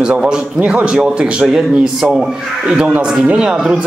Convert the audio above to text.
Zauważyć, tu nie chodzi o tych, że jedni idą na zginienie, a drudzy